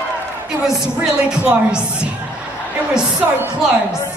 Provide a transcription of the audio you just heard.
It was really close. It was so close.